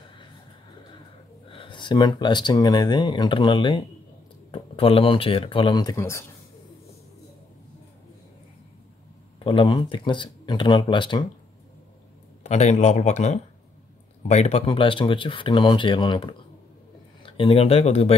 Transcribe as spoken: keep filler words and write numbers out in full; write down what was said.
Cement plastering అనేది internally twelve MM చేయాలి. Twelve mm thickness, twelve mm thickness internal plastering అంటే లోపల పక్కన, బయట పక్కన ప్లాస్టింగ్ వచ్చి ఫిఫ్టీన్ ఎంఎం చేయాలి మనం ఇప్పుడు. ఎందుకంటే కొద్దిగా బయట.